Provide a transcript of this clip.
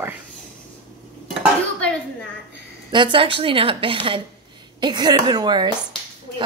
Do it better than that. That's actually not bad. It could have been worse.